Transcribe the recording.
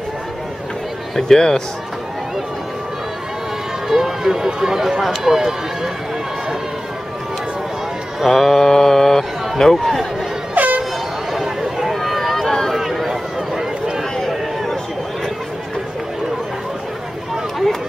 I guess. What was your 1500 time? 4:53? Nope.